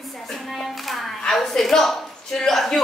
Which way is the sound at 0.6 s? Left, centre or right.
Centre.